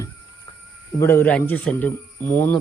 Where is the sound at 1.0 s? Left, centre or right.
Centre.